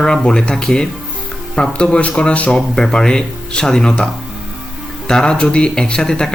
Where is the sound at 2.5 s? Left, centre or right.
Centre.